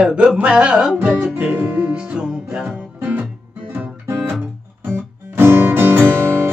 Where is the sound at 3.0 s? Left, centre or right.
Right.